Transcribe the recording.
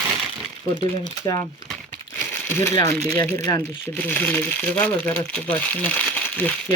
Подивимося гірлянди. Я гірлянди ще другі не відкривала. Зараз побачимо, які.